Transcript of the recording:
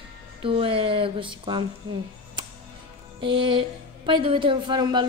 Due questi qua. E poi dovete fare un bel